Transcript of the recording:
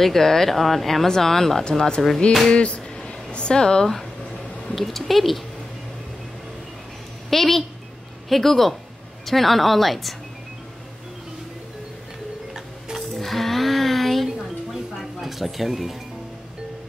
Good on Amazon, lots and lots of reviews. So, give it to baby. Baby! Hey Google, turn on all lights. Hi. Looks like candy.